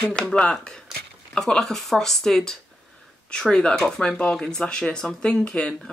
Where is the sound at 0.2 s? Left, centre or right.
Centre.